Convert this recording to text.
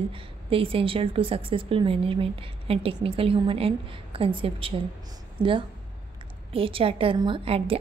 The essential to successful management and technical, human and conceptual. The HR term at the